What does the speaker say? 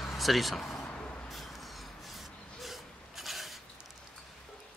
Sri.